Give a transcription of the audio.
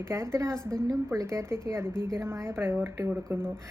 പുള്ളിക്കാരത്തിയുടെ ഹസ്ബൻഡും പുള്ളിക്കാരത്തിക്ക് അതിഭീകരമായ പ്രയോറിറ്റി കൊടുക്കുന്നു.